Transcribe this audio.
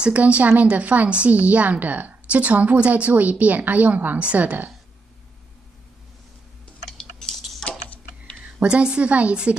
是跟下面的饭是一样的，就重复再做一遍啊，用黄色的。我再示范一次。